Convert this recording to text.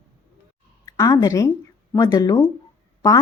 ಆದರೆ ಮೊದಲು.